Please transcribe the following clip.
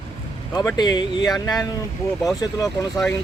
కాబట్టి ఈ అన్యాయం భవిష్యత్తులో కొనసాగించ.